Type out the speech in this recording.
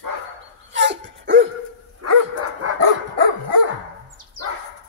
(no speech)